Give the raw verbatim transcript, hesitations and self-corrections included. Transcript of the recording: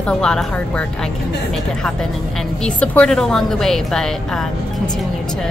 With a lot of hard work, I can make it happen and, and be supported along the way, but um, continue to